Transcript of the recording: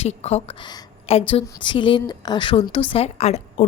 শিক্ষক একজন ছিলেন সন্তু স্যার আর।